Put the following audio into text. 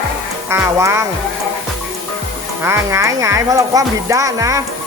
วาง หงายหงายเพราะเราคว่ำผิดด้านนะ